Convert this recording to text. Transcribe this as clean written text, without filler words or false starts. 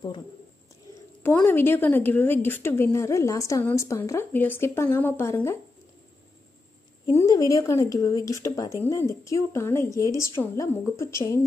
போகிறோம். போன வீடியோக்கான giveaway gift winner லாஸ்ட்டாக அனௌன்ஸ் பண்ணுறேன். வீடியோ ஸ்கிப் பண்ணாமல் பாருங்கள். இந்த வீடியோக்கான கிவ்அவே கிஃப்ட் பார்த்தீங்கன்னா இந்த க்யூட்டான ஏடி ஸ்டோனில் முகப்பு செயின்.